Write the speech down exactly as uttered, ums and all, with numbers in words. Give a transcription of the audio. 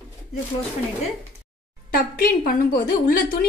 இதை க்ளோஸ் பண்ணிவிட்டு dub clean பண்ணும்போது உள்ள துணி.